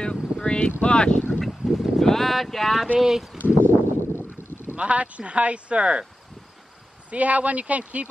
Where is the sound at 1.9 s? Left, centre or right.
Centre.